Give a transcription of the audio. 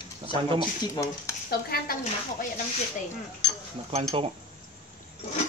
ខ្លាញ់ធំ ជីកហ្មង សំខាន់តាំងពីមកហូបអីអត់ដឹងជាតិទេ ខ្លាញ់ធំ។